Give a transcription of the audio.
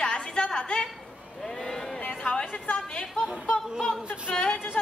아시죠, 다들? 네, 4월 13일 꼭꼭꼭 투표해주셔.